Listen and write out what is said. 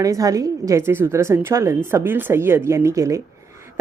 झाली, ज्याचे सूत्रसंचालन सबील सय्यद यांनी केले.